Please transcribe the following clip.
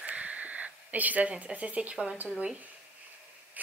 Deci fiți atenți, asta este echipamentul lui.